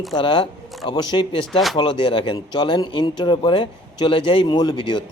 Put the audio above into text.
তারা অবশ্যই পেজটা ফলো দিয়ে রাখেন। চলেন ইন্টারের পরে চলে যাই মূল ভিডিওতে।